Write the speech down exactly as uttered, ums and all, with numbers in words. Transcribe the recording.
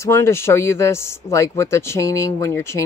Just wanted to show you this, like with the chaining, when you're chaining.